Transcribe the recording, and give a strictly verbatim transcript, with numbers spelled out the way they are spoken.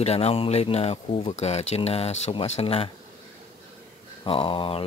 Đàn ong lên khu vực trên sông Mã Sơn La. Họ.